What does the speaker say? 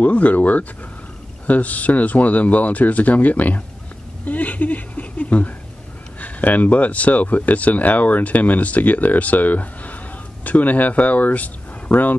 Will go to work as soon as one of them volunteers to come get me. And by itself, it's an hour and 10 minutes to get there, so 2.5 hours round.